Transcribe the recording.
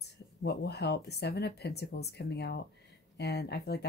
What will help? Seven of Pentacles coming out. And I feel like